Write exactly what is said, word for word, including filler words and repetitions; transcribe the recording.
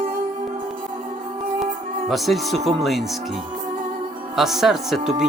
Василь Сухомлинський. А серце тобі.